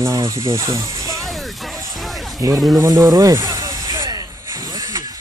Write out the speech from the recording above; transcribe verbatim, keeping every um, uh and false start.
Nice guys ya. Mundur dulu, mundur weh.